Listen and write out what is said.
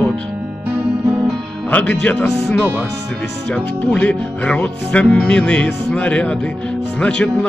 А где-то снова свистят пули, рвутся мины и снаряды. Значит,